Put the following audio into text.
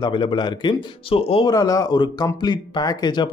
அவைலபிளாக இருக்குது. ஸோ ஓவராலாக ஒரு கம்ப்ளீட் பேக்கேஜாக.